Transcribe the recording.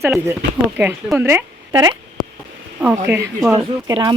ಇದೆ. ಓಕೆ, ಅಂದರೆ ತಾರೆ. ಓಕೆ, ರಾಮ್.